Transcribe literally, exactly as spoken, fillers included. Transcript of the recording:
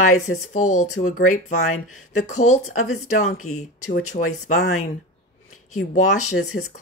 Ties his foal to a grapevine, the colt of his donkey to a choice vine. He washes his